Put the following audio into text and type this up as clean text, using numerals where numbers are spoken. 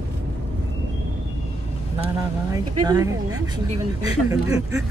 இப்படி தானே போகணும்? இப்படி வந்து பின்பக்கமா?